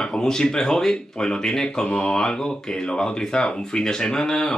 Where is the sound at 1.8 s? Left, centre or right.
Left.